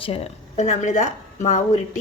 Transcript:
അപ്പോൾ നമ്മളിതാ മാവ് ഉരുട്ടി.